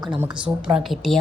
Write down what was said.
நமக்கு சூப்பராக கெட்டியாக.